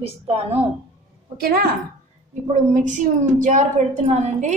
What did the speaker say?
చూపిస్తాను, ఓకేనా? ఇప్పుడు మిక్సీ జార్ పెడుతున్నానండి.